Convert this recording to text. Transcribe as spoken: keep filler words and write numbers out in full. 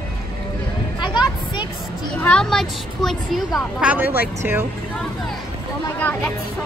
I got sixty. How much points you got, Mom? Probably like two. Oh my god, that's so